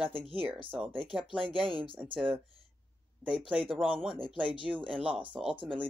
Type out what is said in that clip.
Nothing here. So they kept playing games until they played the wrong one. They played you and lost. So ultimately,